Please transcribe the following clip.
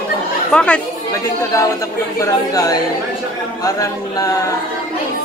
Bakit? Naging kagawad ako ng barangay, parang na.